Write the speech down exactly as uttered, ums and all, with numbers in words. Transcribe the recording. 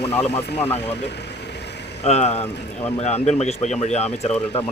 நாலு மாதமாக நாங்கள் வந்து அன்பில் மகேஷ் பொய்யாமொழி அமைச்சர் அவர்கள்ட்ட.